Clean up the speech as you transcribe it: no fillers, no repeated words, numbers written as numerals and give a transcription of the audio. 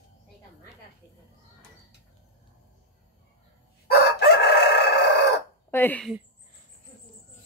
Weh.